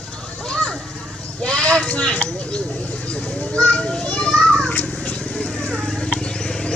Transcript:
อย่า